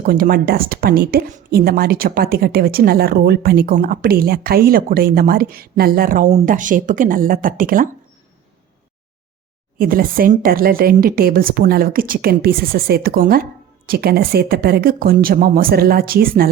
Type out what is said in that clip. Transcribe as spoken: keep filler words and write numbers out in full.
கொஞ்சமாக டஸ்ட் பண்ணிவிட்டு இந்த மாதிரி சப்பாத்தி கட்டை வச்சு நல்லா ரோல் பண்ணிக்கோங்க. அப்படி இல்லையா கையில் கூட இந்த மாதிரி நல்லா ரவுண்டாக ஷேப்புக்கு நல்லா தட்டிக்கலாம். இதில் சென்டரில் ரெண்டு டேபிள் ஸ்பூன் அளவுக்கு சிக்கன் பீசஸை சேர்த்துக்கோங்க. சிக்கனை சேர்த்த பிறகு கொஞ்சமாக மொசரலா சீஸ் நல்லா.